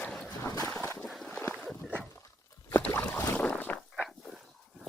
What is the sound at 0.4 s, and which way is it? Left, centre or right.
Boat, left.